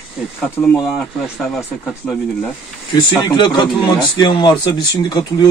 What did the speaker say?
Evet, katılım olan arkadaşlar varsa katılabilirler. Kesinlikle katılmak isteyen varsa biz şimdi katılıyoruz.